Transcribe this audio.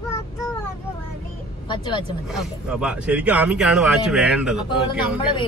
പച്ച വാച്ച് മതി. ഓക്കെ. അപ്പൊ ശരിക്കും ആമിക്കാണ് വാച്ച് വേണ്ടത്. അപ്പൊ നമ്മള്.